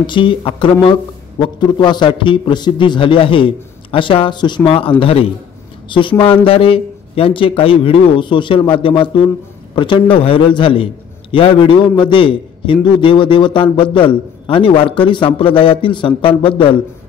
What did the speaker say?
यांची आक्रमक वक्तृत्वासाठी प्रसिद्धी झाली आहे अशा सुषमा अंधारे. सुषमा अंधारे यांचे काही व्हिडिओ सोशल माध्यमातून प्रचंड व्हायरल झाले. या व्हिडिओमध्ये हिंदू देवदेवतांबद्दल आणि वारकरी संप्रदायातील संतांबद्दल.